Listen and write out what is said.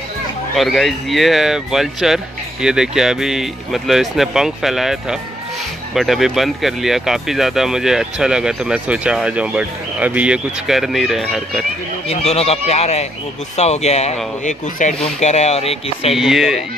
और गाइज ये है वल्चर, ये देखिए अभी मतलब इसने पंख फैलाया था बट अभी बंद कर लिया। काफ़ी ज़्यादा मुझे अच्छा लगा तो मैं सोचा आ जाऊं, बट अभी ये कुछ कर नहीं रहे हरकत। इन दोनों का प्यार है, वो गुस्सा हो गया है। हाँ। वो एक उस साइड घूम कर है और एक इस साइड घूम कर है।